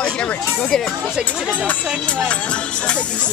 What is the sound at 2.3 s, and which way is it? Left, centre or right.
Speech, left.